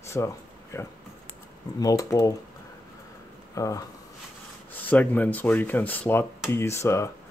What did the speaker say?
So yeah, multiple segments where you can slot these